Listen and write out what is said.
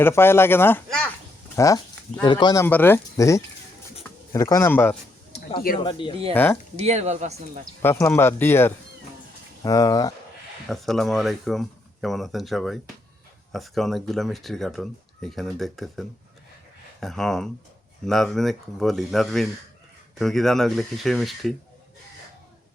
এটা পায়ে লাগে না? হ্যাঁ, এটা কয় নাম্বার রে? দেখি, এটা কয় নাম্বার? হ্যাঁ, ডিয়ার বল 5 number. 5 number deer. হ্যাঁ, আসসালামু আলাইকুম, কেমন আছেন সবাই? আজকে অনেকগুলো মিষ্টির কার্টুন এখানে দেখতেছেন। এখন নাজমিনে বলি, নাজমিন তুমি কি জানো এগুলো কিসের মিষ্টি?